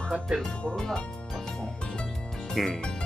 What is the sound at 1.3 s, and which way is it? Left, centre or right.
Music, centre.